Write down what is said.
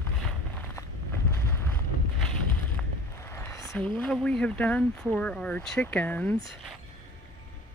So what we have done for our chickens